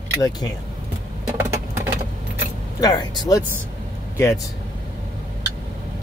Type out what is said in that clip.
The can. All right, let's get